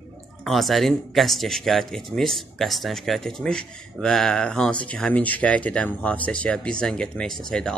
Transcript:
Azərin qəsdən şikayət etmiş, qəsdən şikayət etmiş və hansı ki həmin şikayət edən mühafizəçiyə biz zəng etmək istəsək də.